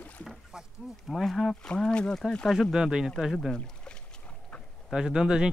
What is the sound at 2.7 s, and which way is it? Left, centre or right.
Speech, centre.